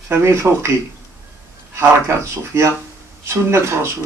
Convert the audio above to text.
فمن فوق حركات الصوفية سنة رسول.